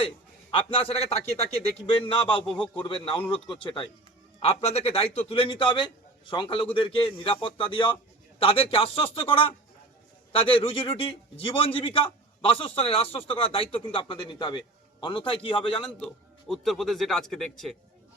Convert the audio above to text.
আপনারা সেটাকে তাকিয়ে তাকিয়ে দেখবেন না বা উপভোগ করবেন না, অনুরোধ করছে এটাই। আপনাদেরকে দায়িত্ব তুলে নিতে হবে, সংখ্যালঘুদেরকে নিরাপত্তা দেওয়া, তাদেরকে আশ্বস্ত করা, তাদের রুজি রুটি, জীবন জীবিকা, বাসস্থানের আশ্বস্ত করার দায়িত্ব কিন্তু আপনাদের নিতে হবে। অন্যথায় কি হবে জানেন তো? উত্তরপ্রদেশ যেটা আজকে দেখছে।